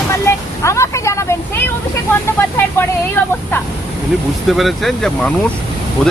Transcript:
পারলে আমাকে জানাবেন। সেই অভিষেক বন্দ্যোপাধ্যায়ের পরে এই অবস্থা। উনি বুঝতে পেরেছেন যে মানুষ ওদের।